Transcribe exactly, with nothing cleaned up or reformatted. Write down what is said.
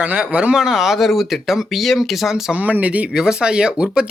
வருமான ஆதரவு திட்டம், பிஎம் கிசான் சம்மான் நிதி, விவசாய உற்பத்தி.